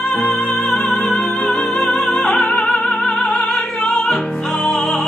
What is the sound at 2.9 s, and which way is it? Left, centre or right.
Music, left.